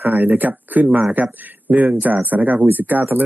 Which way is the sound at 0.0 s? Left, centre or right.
Right.